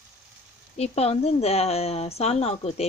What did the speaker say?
இப்போ வந்து இந்த சால்னாவுக்கு.